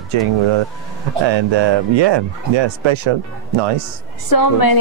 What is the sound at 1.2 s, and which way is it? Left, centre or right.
Speech, right.